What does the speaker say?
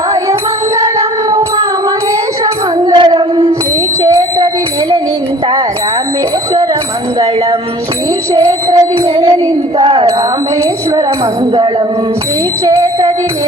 ಮಂಗಳಂ ಉಮಾ ಮಹೇಶ ಮಂಗಳಂ. ಶ್ರೀ ಕ್ಷೇತ್ರದಿ ನೆಲೆ ನಿಂತ ರಾಮೇಶ್ವರ ಮಂಗಳಂ. ಶ್ರೀ ಕ್ಷೇತ್ರದಿ ನೆಲೆ ನಿಂತ ರಾಮೇಶ್ವರ ಮಂಗಳಂ. ಶ್ರೀ ಕ್ಷೇತ್ರದಿ.